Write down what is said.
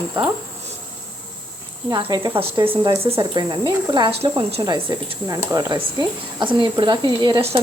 అంతా. నాకైతే ఫస్ట్ వేసిన రైస్ సరిపోయిందండి. ఇంకో లాస్ట్లో కొంచెం రైస్ వేయించుకున్నాను కర్డ్ రైస్కి. అసలు నేను ఇప్పుడు దాకా ఏ రెస్టారెంట్.